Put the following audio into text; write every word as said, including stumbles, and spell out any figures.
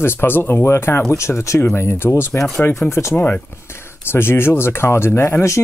This puzzle and work out which of the two remaining doors we have to open for tomorrow. So as usual, there's a card in there, and as